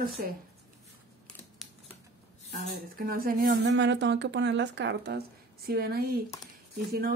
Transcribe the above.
No sé. A ver, es que no sé ni dónde mero tengo que poner las cartas. Si ven ahí. Y si no